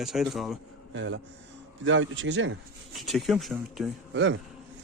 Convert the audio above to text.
Çaylık abi. Öyle. Bir daha video çekecek misin? Çekiyorum şu an videoyu. Öyle mi?